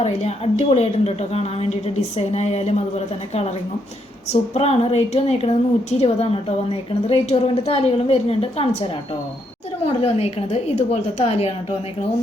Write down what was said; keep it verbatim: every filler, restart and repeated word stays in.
പറയില്ല, അടിപൊളിയായിട്ടുണ്ട് കേട്ടോ കാണാൻ വേണ്ടിയിട്ട്. ഡിസൈൻ ആയാലും അതുപോലെ തന്നെ കളറിങ്ങും സൂപ്പറാണ്. റേറ്റ് വന്നേക്കണത് നൂറ്റി ഇരുപതാണ് കേട്ടോ വന്നേക്കണത്. റേറ്റ് കുറവിന്റെ താലികളും വരുന്നുണ്ട്, കാണിച്ചു തരാം കേട്ടോ. ഒരു മോഡൽ വന്നേക്കണത് ഇതുപോലത്തെ താലിയാണ് കേട്ടോ വന്നേക്കണത്.